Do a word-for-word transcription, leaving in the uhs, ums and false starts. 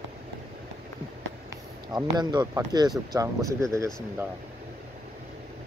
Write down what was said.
안면도 박개해수욕장 모습이 되겠습니다.